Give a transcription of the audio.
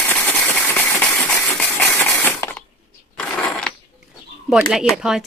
บดละเอียดพอ